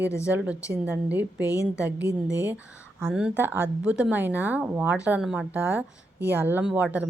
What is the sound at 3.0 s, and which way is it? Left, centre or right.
Speech, centre.